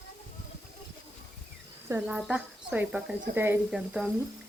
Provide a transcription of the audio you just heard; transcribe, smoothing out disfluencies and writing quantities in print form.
चला, आता स्वयंपाकाची तयारी करतो आम्ही.